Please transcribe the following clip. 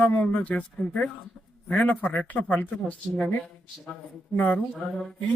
గ్రామంలో చేసుకుంటే వేల రెట్ల ఫలితం వస్తుందని అంటున్నారు. ఈ